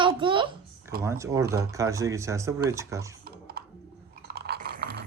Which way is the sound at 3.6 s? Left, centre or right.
Right.